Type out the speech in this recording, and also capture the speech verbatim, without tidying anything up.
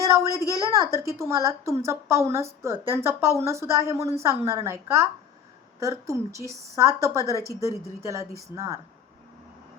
रावळीत गेले ना तर ती तुम्हाला तुमचा पाहुणा, त्यांचा पाहुणा सुद्धा आहे म्हणून सांगणार नाही. का? तर तुमची सात पदराची दरिद्री त्याला दिसणार.